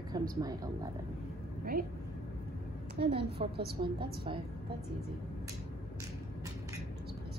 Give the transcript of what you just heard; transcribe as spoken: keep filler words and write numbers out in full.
Here comes my eleven, right? And then four plus one, that's five. That's easy. Just place